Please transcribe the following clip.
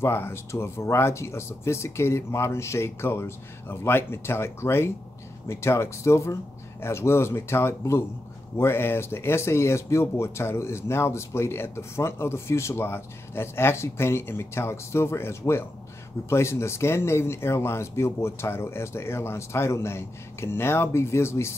Revised to a variety of sophisticated modern shade colors of light metallic gray, metallic silver, as well as metallic blue, whereas the SAS billboard title is now displayed at the front of the fuselage that's actually painted in metallic silver as well, replacing the Scandinavian Airlines billboard title as the airline's title name can now be visibly